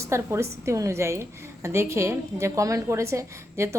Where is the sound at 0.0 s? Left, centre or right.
Right.